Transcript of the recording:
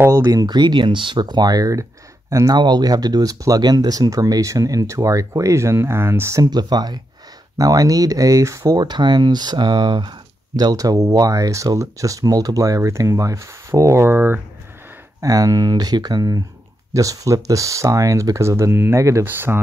All the ingredients required. And now all we have to do is plug in this information into our equation and simplify. Now I need a 4 times delta y, so just multiply everything by 4, and you can just flip the signs because of the negative sign.